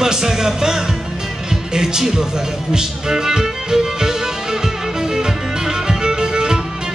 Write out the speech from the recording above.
Μας αγαπά, εκείνον θα αγαπούσα.